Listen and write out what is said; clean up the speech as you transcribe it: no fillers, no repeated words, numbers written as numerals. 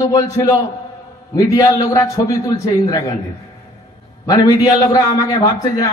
বলছিল মিডিয়ার লোকরা ছবি তুলছে ইন্দিরা গান্ধীর, মানে মিডিয়ার লোকরা আমাকে ভাবছে যে।